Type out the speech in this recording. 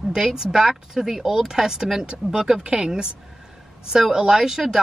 Dates back to the Old Testament Book of Kings. So Elisha